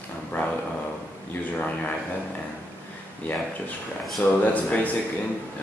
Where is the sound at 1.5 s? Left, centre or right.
Left.